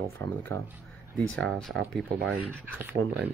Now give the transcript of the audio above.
Family car. These cars are people buying for fun and.